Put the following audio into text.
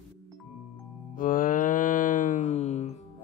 Banco.